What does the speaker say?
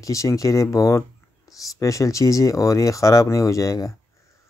Kitchen के लिए बहुत स्पेशल चीज़ है और ये ख़राब नहीं हो जाएगा।